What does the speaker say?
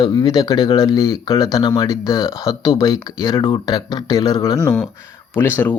ವಿವಿಧ ಕಡೆಗಳಲ್ಲಿ ಕಳ್ಳತನ ಮಾಡಿದ್ದ 10 ಬೈಕ್, 2 ಟ್ರ್ಯಾಕ್ಟರ್ ಟೇಲರ್ಗಳನ್ನು ಪೊಲೀಸರು.